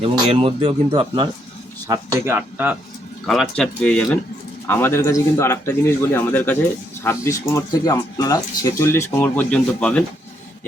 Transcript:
এবং এর মধ্যেও কিন্তু আপনার 7 থেকে 8টা কালার চার্ট পেয়ে যাবেন। আমাদের কাছে কিন্তু আরেকটা জিনিস বলি, আমাদের কাছে 26 কোমর থেকে আপনারা 46 কোমর পর্যন্ত পাবেন।